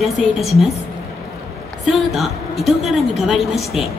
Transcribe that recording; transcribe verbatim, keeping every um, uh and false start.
らせいたします。サード糸原に代わりまして。